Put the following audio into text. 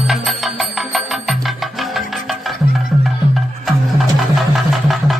(no speech)